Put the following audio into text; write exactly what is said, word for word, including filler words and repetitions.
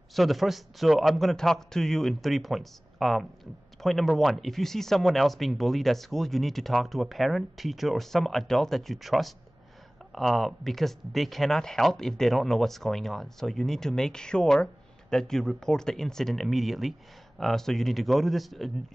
So the first, so I'm going to talk to you in three points. Um, point number one, if you see someone else being bullied at school, you need to talk to a parent, teacher, or some adult that you trust uh, because they cannot help if they don't know what's going on. So you need to make sure that you report the incident immediately. Uh, so you need to go to this.